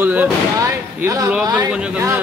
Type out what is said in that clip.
இருக்கு லோக்கல் கொஞ்சம் கம்மியாக.